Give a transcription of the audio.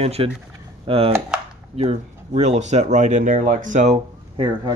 Tension. Your reel is set right in there like so. Here, I